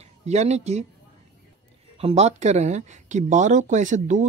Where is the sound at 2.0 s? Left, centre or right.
Right.